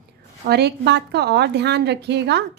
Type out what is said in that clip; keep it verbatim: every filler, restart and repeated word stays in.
और एक बात का और ध्यान रखिएगा।